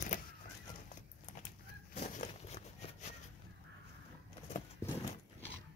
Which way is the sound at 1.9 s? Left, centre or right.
Left.